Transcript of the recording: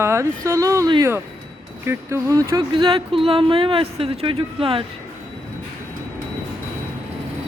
Bir solo oluyor. Göktuğ bunu çok güzel kullanmaya başladı çocuklar.